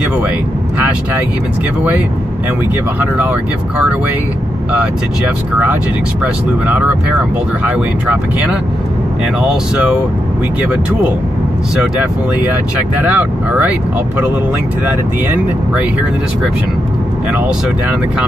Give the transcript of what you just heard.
Giveaway, hashtag Ebens giveaway, and we give a $100 gift card away to Jeff's Garage at Express Lube and Auto Repair on Boulder Highway in Tropicana. And also we give a tool. So definitely check that out. All right, I'll put a little link to that at the end right here in the description and also down in the comments.